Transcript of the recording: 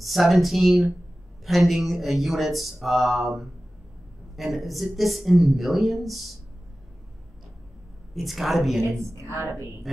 17 pending units. And is it this in millions? It's got to be in. It's gotta be.